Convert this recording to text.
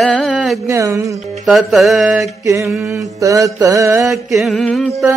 ಯಜ್ಞಂ ತತ ಕಿಂ ತತ ಕಿಂ.